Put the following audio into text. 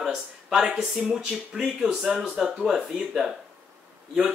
para que se multiplique os anos da tua vida. E eu